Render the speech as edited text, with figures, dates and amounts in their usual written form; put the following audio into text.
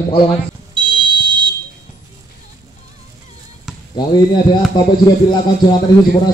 Pekalongan. Kali ini ada Topik sudah dilakukan Jonathan itu sempurna.